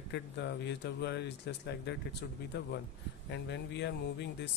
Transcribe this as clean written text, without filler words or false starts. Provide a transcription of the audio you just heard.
The VSWR is just like that, it should be the 1. And when we are moving this